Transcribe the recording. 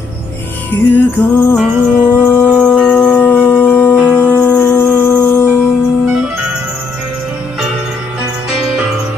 You go.